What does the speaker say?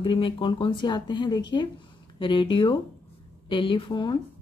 में कौन कौन से आते हैं? देखिए, रेडियो, टेलीफोन,